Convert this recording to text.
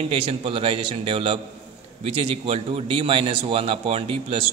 Orientation polarization develop, which is equal to d minus 1 upon d plus.